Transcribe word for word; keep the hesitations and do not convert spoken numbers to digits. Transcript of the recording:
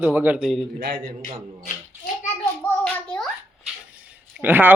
વગર એ રીતે. લાય દે, હું કામ નું આવે. હા.